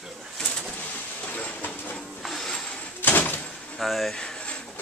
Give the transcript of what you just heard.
Hi.